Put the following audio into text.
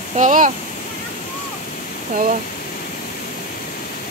Bawa. Bawa.